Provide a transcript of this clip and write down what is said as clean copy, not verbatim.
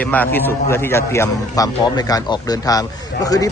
มากที่สุดเพื่อที่จะเตรียมความพร้อมในการออกเดินทางเมื่อคืนที่